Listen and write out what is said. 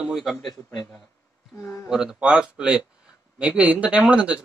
Movie கம்ப்ளீட்டாக shoot பண்ணியிருக்காங்க. ஒரு அந்த ஃபாரஸ்ட்குள்ளேயே. மேபி இந்த டைம்ல இந்த.